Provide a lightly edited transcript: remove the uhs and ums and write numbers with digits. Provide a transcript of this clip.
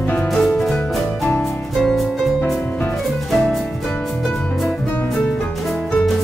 (no speech)